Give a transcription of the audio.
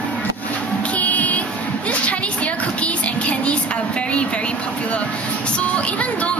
Okay, these Chinese New Year cookies and candies are very, very popular. So even though